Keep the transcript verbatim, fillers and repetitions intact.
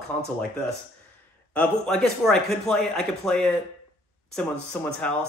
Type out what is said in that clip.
Console like this. Uh, but I guess where I could play it, I could play it someone's, someone's house.